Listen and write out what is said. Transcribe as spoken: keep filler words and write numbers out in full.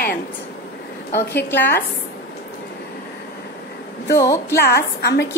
Okay class, তো class আমরা কি।